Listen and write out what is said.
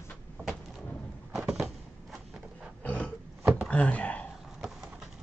Okay.